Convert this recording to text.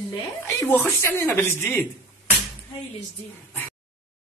ليه؟ أيوه خش علينا بالجديد. هاي الجديد.